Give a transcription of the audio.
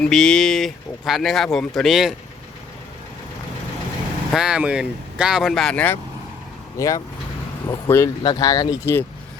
B 6000นะครับผมตัวนี้59,000 บาทนะครับ นี่ครับ มาคุยราคากันอีกที